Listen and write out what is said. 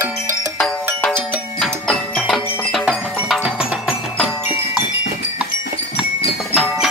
(no speech)